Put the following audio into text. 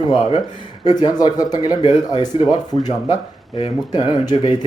Abi. Evet, yalnız arka taraftan gelen bir adet IS'li var full canda. Muhtemelen önce VT.